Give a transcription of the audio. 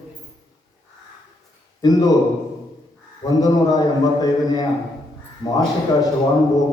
ಇಂದು 185ನೆಯ ಮಾಸಿಕ ಶಿವಾನುಭವ.